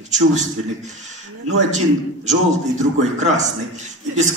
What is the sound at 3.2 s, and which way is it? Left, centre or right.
A man's voice, right.